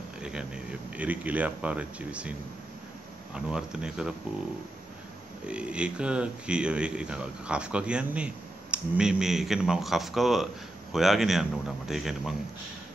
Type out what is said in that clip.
ඒ කියන්නේ එරික් ඉලයප්පාරච්චි විසින් අනුවර්තනය කරපු ඒක කෆ්කා කියන්නේ මේ ඒ කියන්නේ මම කෆ්කව හොයාගෙන යන්න වුණා මට. ඒ කියන්නේ මං.